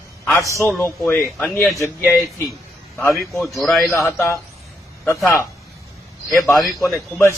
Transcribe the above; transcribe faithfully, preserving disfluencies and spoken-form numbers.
આઠસો લોકોએ અન્ય જગ્યાએથી ભાવિકો જોડાયેલા હતા તથા એ ભાવિકોને ખૂબ જ.